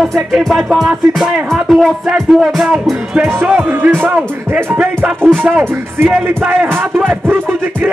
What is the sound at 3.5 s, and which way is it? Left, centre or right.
Music, right.